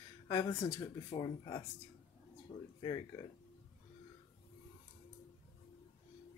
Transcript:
I've listened to it before in the past. It's really very good.